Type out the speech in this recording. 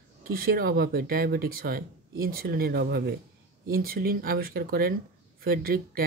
কিসের অভাবে ডায়াবেটিক্স হয়? ইনসুলিনের অভাবে। ইনসুলিন আবিষ্কার করেন ফ্রেডরিক।